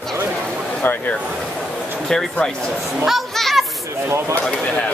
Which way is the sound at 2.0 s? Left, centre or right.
Centre.